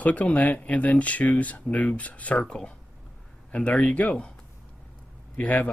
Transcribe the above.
Click on that and then choose NoobCircle. And there you go. You have